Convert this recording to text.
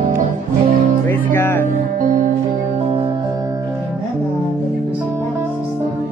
Praise God. Amen. God bless you po, Sister.